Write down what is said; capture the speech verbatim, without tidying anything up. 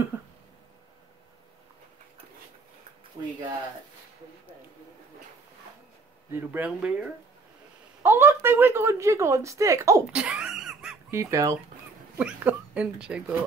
We got little brown bear. Oh, look, they wiggle and jiggle and stick. Oh, he fell. Wiggle and jiggle.